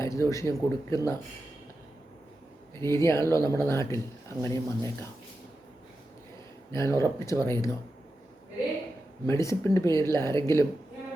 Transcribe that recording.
പാരിതോഷികം കൊടുക്കുന്ന രീതിയാണല്ലോ നമ്മുടെ നാട്ടിൽ. അങ്ങനെയും വന്നേക്കാം. ഞാൻ ഉറപ്പിച്ച് പറയുന്നു, മെഡിസിപ്പിന്റെ പേരിൽ ആരെങ്കിലും